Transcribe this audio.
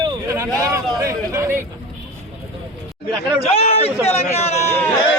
Jai Telangana.